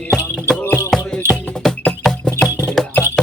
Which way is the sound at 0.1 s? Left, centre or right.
Centre.